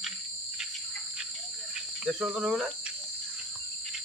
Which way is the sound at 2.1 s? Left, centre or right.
Centre.